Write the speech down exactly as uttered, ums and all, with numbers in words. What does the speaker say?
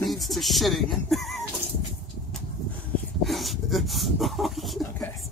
Leads to shitting. Okay.